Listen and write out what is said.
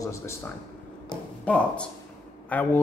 us this time. But I will